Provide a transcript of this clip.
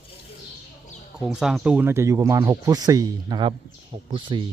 โครงสร้างตู้น่าจะอยู่ประมาณ6ฟุต4นะครับ6ฟุต4